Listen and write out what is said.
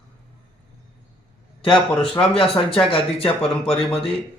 त्या परशुराम व्यासांच्या गादीच्या परंपरेमध्ये.